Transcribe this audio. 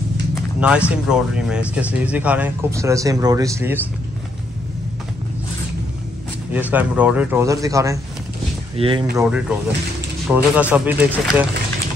Nice embroidery में इसके sleeves दिखा रहे हैं, खूबसूरत से एम्ब्रॉयडरी स्लीव्स। ये इसका एम्ब्रॉयडरी ट्राउज़र दिखा रहे हैं। ये एम्ब्रॉयडरी ट्राउज़र का सब भी देख सकते हैं।